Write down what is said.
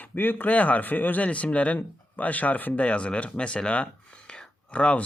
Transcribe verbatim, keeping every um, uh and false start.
Büyük R harfi özel isimlerin baş harfinde yazılır. Mesela Ravza.